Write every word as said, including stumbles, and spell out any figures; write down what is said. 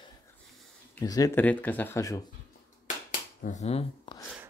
Из-за этого редко захожу. Угу.